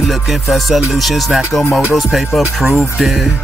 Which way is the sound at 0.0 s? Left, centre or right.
Centre.